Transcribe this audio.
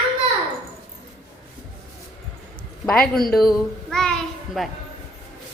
Bye Gundu. Bye. Bye.